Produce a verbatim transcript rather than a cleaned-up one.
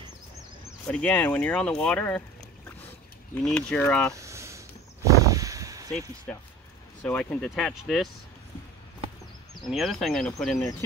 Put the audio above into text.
But again, when you're on the water, you need your uh, safety stuff. So I can detach this. And the other thing I'm gonna put in there too.